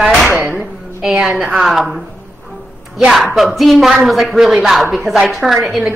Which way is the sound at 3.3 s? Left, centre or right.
Centre.